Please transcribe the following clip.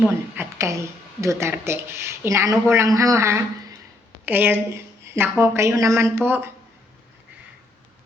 At kay Duterte. Inaano ko lang ho ha. Kaya nako, kayo naman po.